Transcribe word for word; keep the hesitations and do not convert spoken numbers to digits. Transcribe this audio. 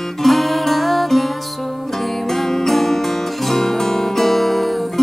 바라겠소. 이 맘만 가져가.